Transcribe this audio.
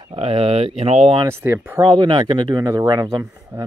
In all honesty, I'm probably not going to do another run of them.